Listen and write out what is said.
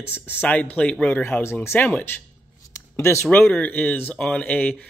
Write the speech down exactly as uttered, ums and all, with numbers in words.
Side plate rotor housing sandwich. This rotor is on a